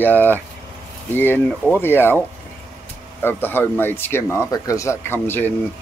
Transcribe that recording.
The in or the out of the homemade skimmer, because that comes in